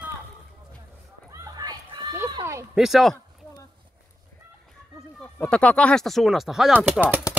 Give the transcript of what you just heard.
Missä on? Ottakaa kahdesta suunnasta, hajaantukaa.